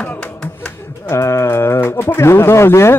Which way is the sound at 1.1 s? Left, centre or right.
Left.